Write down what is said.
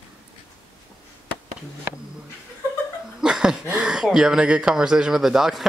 You having a good conversation with the dog?